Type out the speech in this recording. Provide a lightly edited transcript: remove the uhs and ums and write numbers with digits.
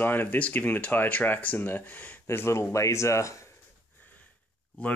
Of this, giving the tire tracks and there's little laser.